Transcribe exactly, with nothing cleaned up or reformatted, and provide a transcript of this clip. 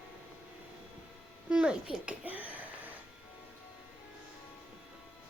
No i pięknie.